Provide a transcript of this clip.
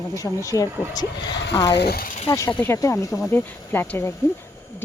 তোমাদের সঙ্গে শেয়ার করছি। আর তার সাথে সাথে আমি তোমাদের ফ্ল্যাটের একদিন।